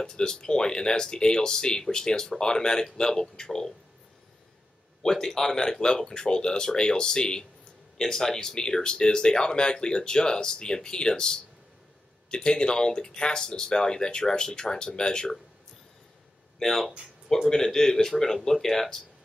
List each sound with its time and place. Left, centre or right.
0.0 s speech: centre
5.0 s speech: centre
16.5 s speech: centre